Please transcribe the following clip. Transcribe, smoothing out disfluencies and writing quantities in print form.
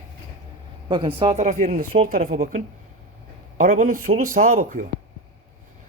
Bakın, sağ taraf yerinde, sol tarafa bakın. Arabanın solu sağa bakıyor.